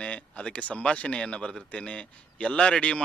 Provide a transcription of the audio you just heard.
ಅದಕ್ಕೆ ಸಂಭಾಷಣೆಯನ್ನು ಬರೆದಿರ್ತೇನೆ, ಎಲ್ಲ ರೆಡಿ.